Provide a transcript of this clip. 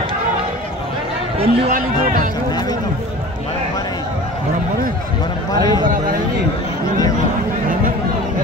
उल्ली वाली गोट आ गई। बराबर है, बराबर है, बराबर है।